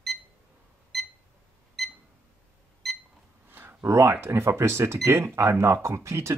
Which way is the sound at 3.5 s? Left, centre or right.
Right.